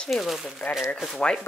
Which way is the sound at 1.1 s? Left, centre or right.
Centre.